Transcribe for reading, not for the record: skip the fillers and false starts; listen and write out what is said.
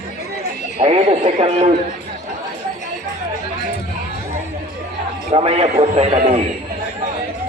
5 సెకండ్లు. సమయం పూర్తయినది.